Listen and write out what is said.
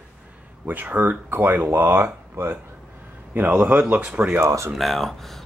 which hurt quite a lot, but you know, the hood looks pretty awesome now.